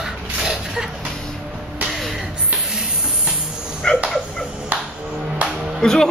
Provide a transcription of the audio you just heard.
我说。